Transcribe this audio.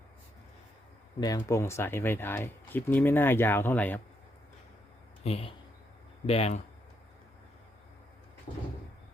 แดงโปร่งใสไฟท้าย คลิปนี้ไม่น่ายาวเท่าไหร่ครับ นี่ แดง